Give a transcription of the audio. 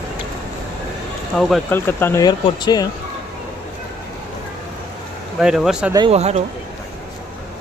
આવું કંઈક કલકત્તાનું એરપોર્ટ છે. બહાર વરસાદ આવ્યો સારો.